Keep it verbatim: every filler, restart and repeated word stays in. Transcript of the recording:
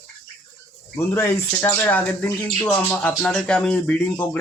বন্ধুরা, এই সেট আপের আগের দিন কিন্তু আপনাদেরকে আমি ব্রিডিং প্রোগ্রাম।